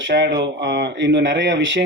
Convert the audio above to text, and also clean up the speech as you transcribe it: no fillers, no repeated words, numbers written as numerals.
Shadow, இன்னும் நிறைய விஷயம்.